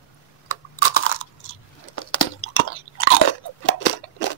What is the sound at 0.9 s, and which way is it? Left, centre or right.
Chewing, left.